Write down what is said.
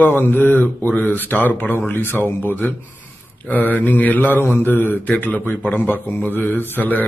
வந்து ஒரு ஸ்டார் படம் ரிலீஸ் ஆகும்போது நீங்க எல்லாரும் வந்து தியேட்டர்ல போய் படம் பார்க்கும்போது சில